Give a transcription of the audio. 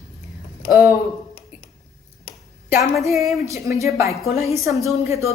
त्यामध्ये म्हणजे बायकोलाही समजवून घेतो.